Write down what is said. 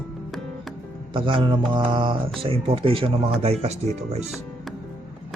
Taga ano ng mga sa importation ng mga diecast dito, guys.